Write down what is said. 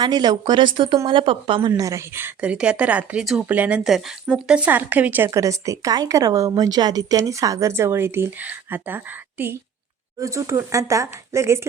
आणि लवकरच तो तुम्हाला पप्पा म्हणणार आहे. तरी ते आता रात्री झोपल्यानंतर मुक्ता सारखा विचार करत असते, काय करावं म्हणजे आदित्य आणि सागर जवळ येतील. आता ती रोज उठून आता लगेच.